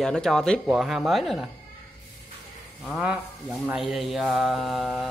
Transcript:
Giờ nó cho tiếp quà hoa mới nữa nè. Đó, dòng này thì.